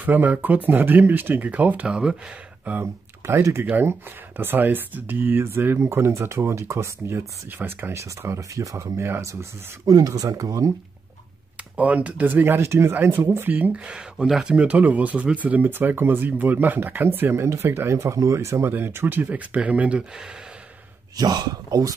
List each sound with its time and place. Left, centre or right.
0.0 s speech: right
2.6 s speech: right
3.3 s speech: right
7.9 s speech: right
9.8 s speech: right
11.7 s speech: centre; by 13.5 s right
13.5 s speech: right
17.9 s speech: right; by 20.0 s centre
21.2 s speech: right